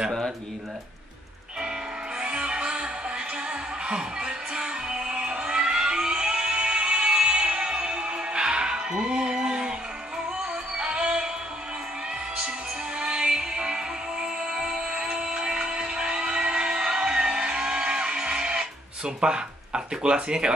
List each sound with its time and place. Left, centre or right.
2.1 s music: right
10.8 s music: right
13.0 s music: centre